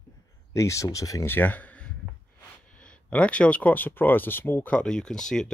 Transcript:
These sorts of things, yeah. And actually I was quite surprised, the small cutter, you can see it